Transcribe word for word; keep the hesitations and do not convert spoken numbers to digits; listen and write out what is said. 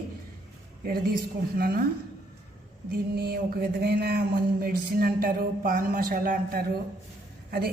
విడదీసుకుంటున్నాను. దీన్ని ఒక విధమైన మెడిసిన్ అంటారు, పాన్ మసాలా అంటారు. అదే.